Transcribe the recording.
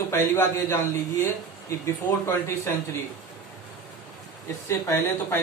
तो पहली बात ये जान लीजिए कि before 20th century, इससे पहले तो।